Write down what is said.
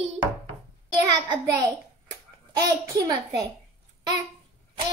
You have a bay. A Kimothy.